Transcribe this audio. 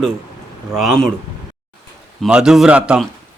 రాముడు. మధువ్రతం.